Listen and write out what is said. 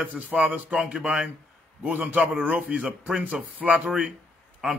His father's concubine, goes on top of the roof. He's a prince of flattery and